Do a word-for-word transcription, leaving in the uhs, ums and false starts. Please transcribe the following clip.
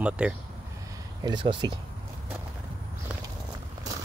Up there. Hey, let's go see.